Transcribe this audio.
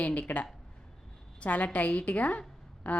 ఇక్కడ చాలా టైట్గా.